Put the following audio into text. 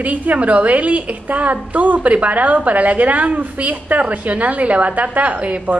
Cristian Brovelli, está todo preparado para la gran fiesta regional de la batata por